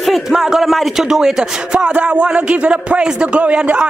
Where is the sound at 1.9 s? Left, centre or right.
Right.